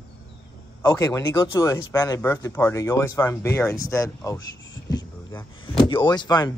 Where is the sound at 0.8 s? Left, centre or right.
Centre.